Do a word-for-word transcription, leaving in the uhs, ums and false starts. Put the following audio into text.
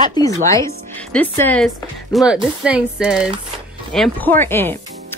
Got these lights. This says, look, this thing says important.